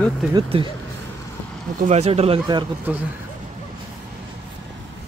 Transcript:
मेरे को वैसे डर लगता है यार कुत्तों से।